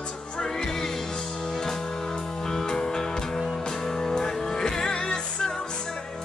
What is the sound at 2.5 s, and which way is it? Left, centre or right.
Music, left.